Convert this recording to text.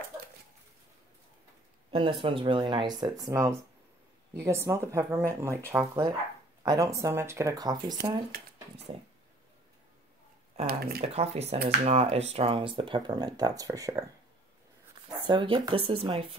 And this one's really nice. It smells, you can smell the peppermint and like chocolate. I don't so much get a coffee scent. Let me see. The coffee scent is not as strong as the peppermint, that's for sure. So, yep, this is my